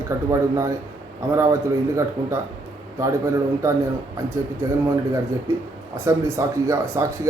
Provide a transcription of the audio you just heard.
కట్టుబడి ఉన్నా అని, అమరావతిలో ఇల్లు కట్టుకుంటా, తాడేపల్లిలో ఉంటాను నేను అని చెప్పి జగన్మోహన్ రెడ్డి గారు చెప్పి అసెంబ్లీ సాక్షిగా.